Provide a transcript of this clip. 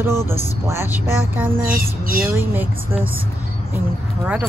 The splashback on this really makes this incredible.